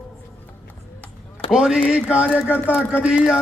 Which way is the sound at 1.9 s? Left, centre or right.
Right.